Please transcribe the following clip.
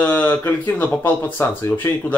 коллективно попал под санкции, вообще никуда.